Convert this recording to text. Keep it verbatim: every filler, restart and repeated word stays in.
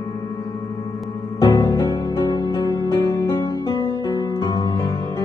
(no speech)